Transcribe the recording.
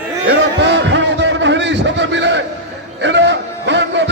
এরা পাক হানাদার বাহিনীর সাথে মিলে এরা বাংলাদেশ।